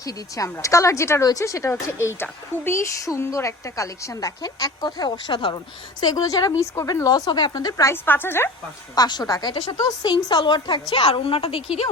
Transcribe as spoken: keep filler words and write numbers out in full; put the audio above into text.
দেখিয়ে দিচ্ছি আমরা। কালার যেটা রয়েছে সেটা হচ্ছে এইটা, খুবই সুন্দর একটা কালেকশন দেখেন, এক কথায় অসাধারণ। সো এগুলো যারা মিস করবেন লস হবে আপনাদের। প্রাইস পাঁচ হাজার পাঁচশো টাকা। এটার সাথেও সেম সালোয়ার থাকছে। আর ওড়নাটা দেখিয়ে দিই।